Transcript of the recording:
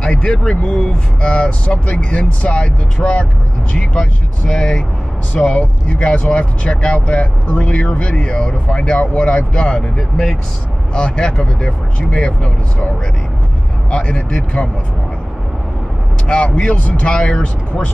I did remove something inside the truck, or the Jeep I should say, so you guys will have to check out that earlier video to find out what I've done, and it makes a heck of a difference. You may have noticed already, and it did come with one. Wheels and tires, of course.